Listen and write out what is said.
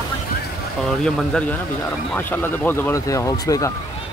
और ये मंज़र जो है ना बेचारा माशाल्लाह से बहुत ज़बरदस्त है हॉक्स बे का।